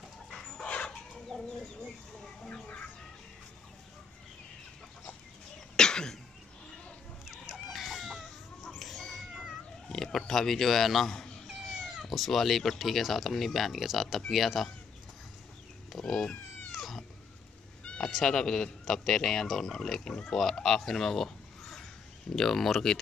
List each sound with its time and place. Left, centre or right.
0.7 s chicken: left
1.3 s chicken: centre
2.4 s chicken: left
5.8 s cough: centre
7.5 s chicken: centre
8.6 s a sound: centre
9.8 s a sound: centre
10.1 s a man's voice: centre
11.9 s speech: centre
16.1 s speech: centre
16.7 s cat: centre
17.9 s cat: left
18.2 s speech: centre
19.7 s speech: centre